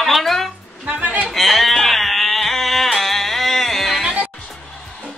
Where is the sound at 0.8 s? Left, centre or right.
Right.